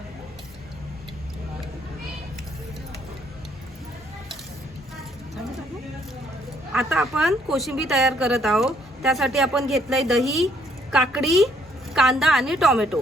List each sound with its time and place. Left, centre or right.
6.7 s a woman's voice: centre